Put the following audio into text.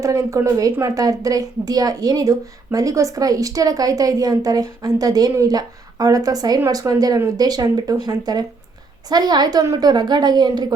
ಹತ್ರ ನಿಂತ್ಕೊಂಡು ವೆಯ್ಟ್ ಮಾಡ್ತಾ ಇದ್ದರೆ, ದಿಯಾ ಏನಿದು ಮಲ್ಲಿಗೋಸ್ಕರ ಇಷ್ಟೆಲ್ಲ ಕಾಯ್ತಾ ಇದೆಯಾ ಅಂತಾರೆ. ಅಂಥದ್ದೇನೂ ಇಲ್ಲ, ಅವಳ ಹತ್ರ ಸೈನ್ ಮಾಡಿಸ್ಕೊಂಡೆ ನನ್ನ ಉದ್ದೇಶ ಅಂದ್ಬಿಟ್ಟು ಅಂತಾರೆ. ಸರಿ ಆಯಿತು ಅಂದ್ಬಿಟ್ಟು ರಗಡಾಗಿ ಎಂಟ್ರಿ.